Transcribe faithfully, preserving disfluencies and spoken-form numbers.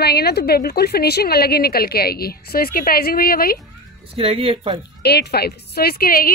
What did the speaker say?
आएंगे ना तो बिल्कुल फिनिशिंग अलग ही निकल के आएगी। सो इसकी प्राइसिंग भैया वही इसकी रहेगी eight five. Eight five. सो इसकी रहेगी।